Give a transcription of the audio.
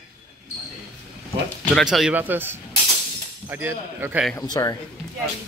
What? Did I tell you about this? I did? Okay, I'm sorry.